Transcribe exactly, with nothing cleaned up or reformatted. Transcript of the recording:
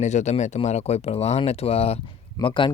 અને જો તમે તમારા કોઈ પણ વાહન અથવા મકાન.